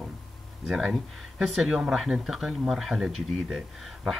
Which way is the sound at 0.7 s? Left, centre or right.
Centre.